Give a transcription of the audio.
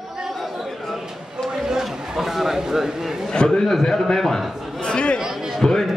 Foi 2-0, né, mano? Sim. Foi?